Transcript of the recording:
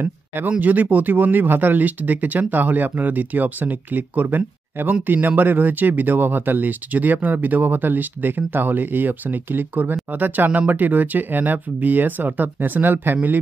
এবং যদি প্রতিবন্ধী ভাতার লিস্ট দেখতে চান তাহলে আপনারা দ্বিতীয় অপশানে ক্লিক করবেন। এবং 3 নম্বরে রয়েছে বিধবা ভাতার লিস্ট। যদি আপনারা বিধবা ভাতার লিস্ট দেখেন তাহলে এই অপশানে ক্লিক করবেন। অর্থাৎ 4 নম্বরটি রয়েছে NFBS অর্থাৎ ন্যাশনাল ফ্যামিলি।